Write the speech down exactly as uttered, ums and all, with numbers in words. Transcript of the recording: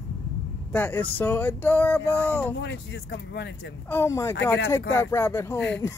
That is so adorable. Yeah, in the morning she just comes running to me. Oh my God, take that rabbit home.